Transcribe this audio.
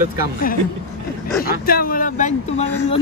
काम नाही. त्यामुळे बँक तुम्हाला लोन.